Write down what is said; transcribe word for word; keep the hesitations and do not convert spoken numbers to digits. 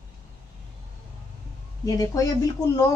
ये देखो, ये बिल्कुल लो।